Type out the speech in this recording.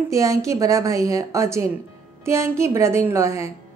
तियांग की बड़ा भाई है और जिन तियांग की brother in law है।